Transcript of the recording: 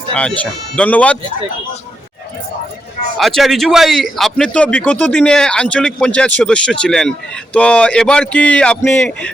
আচ্ছা, ধন্যবাদ। আচ্ছা রিজু ভাই, আপনি তো বিগত দিনে আঞ্চলিক পঞ্চায়েত সদস্য ছিলেন, তো এবার কি আপনি